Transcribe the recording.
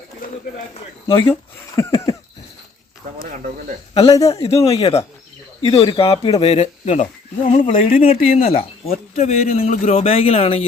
നോക്കിയോ. അല്ല, ഇത് നോക്കിയേട്ടാ, ഇതൊരു കാപ്പിയുടെ പേര് ഇതുണ്ടോ? ഇത് നമ്മൾ ബ്ലേഡിന് കട്ട് ചെയ്യുന്നതല്ല. ഒറ്റ പേര് നിങ്ങൾ ഗ്രോ ബാഗിലാണെങ്കിൽ.